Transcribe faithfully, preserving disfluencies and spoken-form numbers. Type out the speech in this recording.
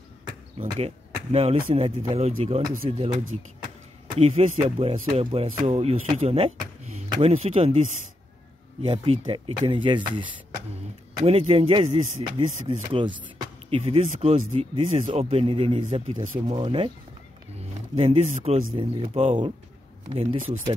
Okay, now listen at the logic. I want to see the logic. If yes yabwera so yabwera so you switch on, eh? Mm. When you switch on this, yapita, it energizes this. Mm. When it energizes this, this is closed. If this is closed, this is open, then it's yapita so more, eh? Mm. Then this is closed, then the power, then this will start.